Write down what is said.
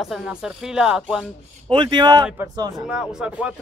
Hacen hacer fila a cuando Última. No hay personas. Encima usa 4.